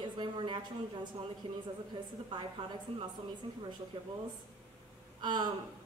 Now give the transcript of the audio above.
Is way more natural and gentle on the kidneys as opposed to the byproducts in muscle meats and commercial kibbles.